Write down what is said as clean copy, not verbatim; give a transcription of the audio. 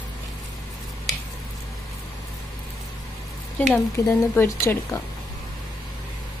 നമുക്കിതൊന്ന് പൊരിച്ചെടുക്കാം.